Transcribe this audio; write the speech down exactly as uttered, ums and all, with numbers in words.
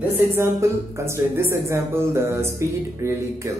This example, considering this example, the speed really kills.